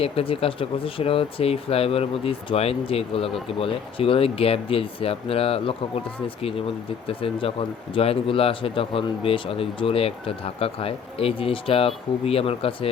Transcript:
একটা যে কাজটা করছে সেটা হচ্ছে এই ফ্লাইওভারের মধ্যে জয়েন্ট যেগুলোকে বলে সেগুলো গ্যাপ দিয়ে দিচ্ছে। আপনারা লক্ষ্য করতেছেন, স্ক্রিনের মধ্যে দেখতেছেন, যখন জয়েন্টগুলো আসে তখন বেশ অনেক জোরে একটা ধাক্কা খায়। এই জিনিসটা খুবই আমার কাছে।